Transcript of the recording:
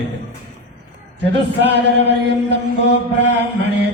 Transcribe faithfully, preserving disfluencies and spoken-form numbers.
చతుస్సాగర పర్యంతం గోబ్రాహ్మణే.